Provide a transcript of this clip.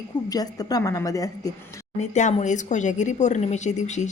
खूप जास्त प्रमाणामध्ये असते आणि त्यामुळेच कोजागिरी पौर्णिमेच्या दिवशी.